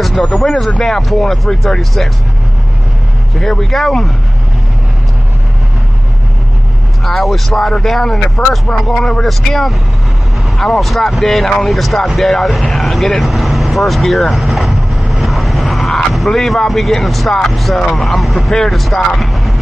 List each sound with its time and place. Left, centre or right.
0.3 s speech: centre
3.3 s speech: centre
7.1 s speech: centre
8.2 s speech: centre
8.7 s speech: centre